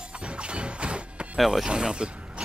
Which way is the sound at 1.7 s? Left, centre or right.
Centre.